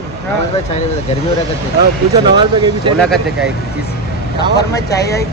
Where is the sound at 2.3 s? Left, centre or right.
Centre.